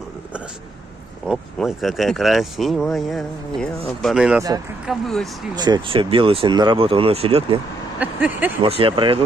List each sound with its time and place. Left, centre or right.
1.2 s speech: centre
5.6 s speech: centre
8.0 s a sound: centre
8.6 s speech: right